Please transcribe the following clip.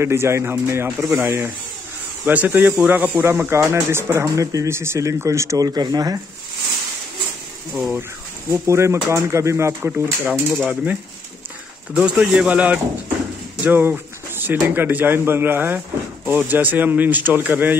Design हमने यहाँ पर बनाए हैं। वैसे तो ये पूरा का पूरा मकान है जिस पर हमने पीवीसी सीलिंग को इंस्टॉल करना है और वो पूरे मकान का भी मैं आपको टूर कराऊंगा बाद में। तो दोस्तों ये वाला जो सीलिंग का डिज़ाइन बन रहा है और जैसे हम इंस्टॉल कर रहे हैं।